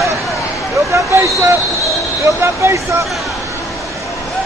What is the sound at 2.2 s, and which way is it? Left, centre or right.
Speech, right.